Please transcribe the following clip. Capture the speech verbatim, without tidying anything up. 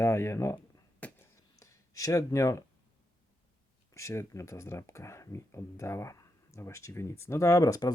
Daje, no średnio, średnio ta zdrapka mi oddała. No właściwie nic. No dobra, sprawdzam.